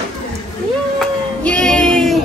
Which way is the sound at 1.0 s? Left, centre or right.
Centre.